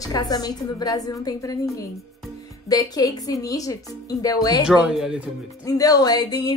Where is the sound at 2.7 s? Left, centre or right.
Centre.